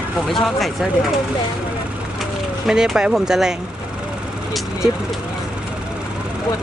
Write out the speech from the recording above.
ผมไม่ชอบใส่เสื้อแดง ไม่ได้ไปผมจะแรง จิ๊บ